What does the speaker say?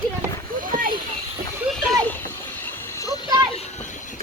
Tutaj! Tutaj! Tutaj!